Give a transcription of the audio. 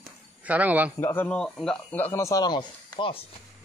Sarang, Bang? Nggak kena sarang, Mas. Pas.